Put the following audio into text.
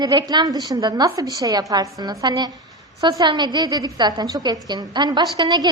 Reklam dışında nasıl bir şey yaparsınız? Hani sosyal medyayı dedik zaten çok etkin. Hani başka ne